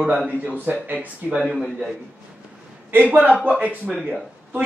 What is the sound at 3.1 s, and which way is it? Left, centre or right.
Speech, right.